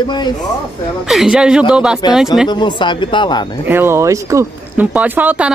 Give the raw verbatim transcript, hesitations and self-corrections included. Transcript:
Mas já ajudou bastante, né? Todo mundo sabe que tá lá, né? É lógico. Não pode faltar.